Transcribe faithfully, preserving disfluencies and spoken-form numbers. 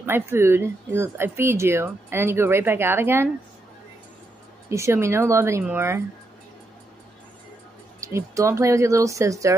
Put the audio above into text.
My food, I feed you, and then you go right back out again? You show me no love anymore. You don't play with your little sister.